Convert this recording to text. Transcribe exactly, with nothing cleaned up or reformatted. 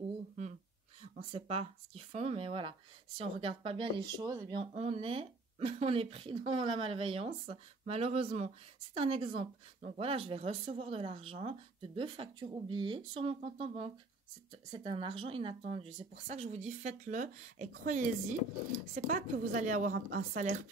Ou hmm, on ne sait pas ce qu'ils font, mais voilà. Si on ne regarde pas bien les choses, eh bien on est, on est pris dans la malveillance, malheureusement. C'est un exemple. Donc voilà, je vais recevoir de l'argent de deux factures oubliées sur mon compte en banque. C'est un argent inattendu. C'est pour ça que je vous dis, faites-le et croyez-y. C'est pas que vous allez avoir un, un salaire.